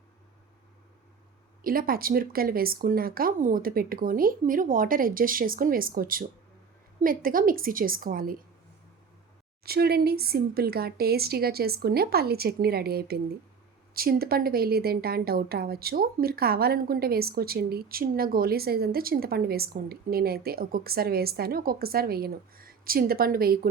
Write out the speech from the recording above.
ఇలా పచ్చిమిరపకాయలు వేసుకున్నాక మూత పెట్టుకొని మీరు వాటర్ అడ్జస్ట్ చేసుకొని వేసుకోవచ్చు. మెత్తగా మిక్సీ చేసుకోవాలి. చూడండి, సింపుల్గా టేస్టీగా చేసుకునే పల్లీ చట్నీ రెడీ అయిపోయింది. చింతపండు వేయలేదంట అని డౌట్ రావచ్చు. మీరు కావాలనుకుంటే వేసుకోవచ్చండి. చిన్న గోలీ సైజ్ అంతా చింతపండు వేసుకోండి. నేనైతే ఒక్కొక్కసారి వేస్తాను, ఒక్కొక్కసారి వేయను. చింతపండు వేయకుండా.